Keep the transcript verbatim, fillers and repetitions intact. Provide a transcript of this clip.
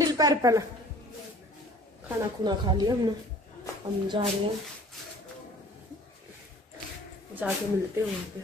पैर पहले खाना खुना खा लिया हमने, हम जा रहे हैं, जाके मिलते हैं वहाँ पे।